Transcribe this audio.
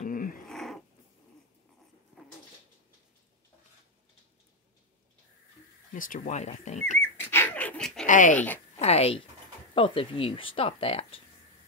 Mr. White, I think. Hey, hey, both of you, stop that.